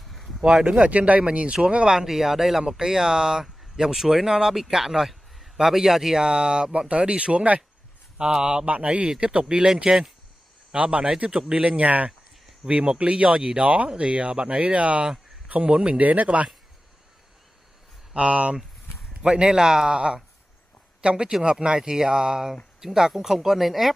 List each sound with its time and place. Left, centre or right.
0.1 s a sound: centre
0.6 s speech: centre
0.8 s speech: right
8.6 s speech: right
16.0 s speech: right
18.1 s speech: right; by 23.9 s centre